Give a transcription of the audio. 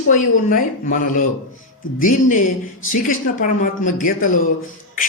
పోయి ఉన్నాయి మనలో. దీన్నే శ్రీకృష్ణ పరమాత్మ గీతలో.